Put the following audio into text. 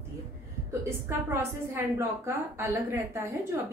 है। तो इसका process hand block का अलग रहता है, जो अभी।